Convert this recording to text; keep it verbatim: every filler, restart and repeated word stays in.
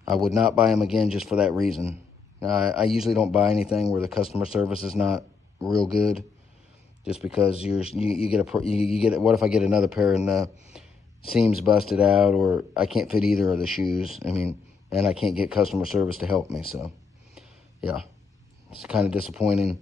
I would not buy them again just for that reason. I, I usually don't buy anything where the customer service is not real good, just because you're you, you get a you, you get what if I get another pair and the seams busted out, or I can't fit either of the shoes. I mean, and I can't get customer service to help me. So, yeah, it's kind of disappointing.